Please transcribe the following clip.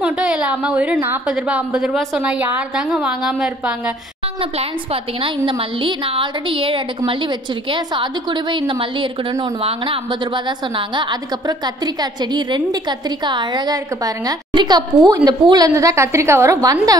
மட்டும் இல்லாமல் வெறும் 40 ரூபா 50 ரூபா சொன்னால் யார் தாங்க வாங்காமல் இருப்பாங்க. வாங்கின பிளான்ஸ் பார்த்தீங்கன்னா இந்த மல்லி நான் ஆல்ரெடி 7 அடுக்கு மல்லி வச்சுருக்கேன். ஸோ அது கூடவே இந்த மல்லி இருக்கணும்னு ஒன்று வாங்கினா 50 ரூபா தான் சொன்னாங்க. அதுக்கப்புறம் கத்திரிக்காய் செடி, 2 கத்திரிக்காய் அழகாக இருக்குது பாருங்கள். கத்திரிக்காய் பூ, இந்த பூலேருந்து தான் கத்திரிக்காய் வரும். வந்த